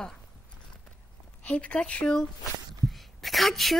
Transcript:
Hey Pikachu. Pikachu.